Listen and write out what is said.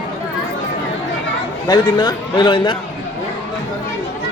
రవి తిన్నా? భోజనం అయిందా?